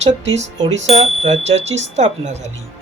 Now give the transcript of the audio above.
36 ओडिसा राज्याची स्थापना झाली.